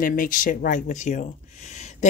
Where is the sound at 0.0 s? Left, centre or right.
Left.